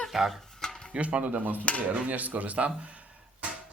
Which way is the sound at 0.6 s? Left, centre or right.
Centre.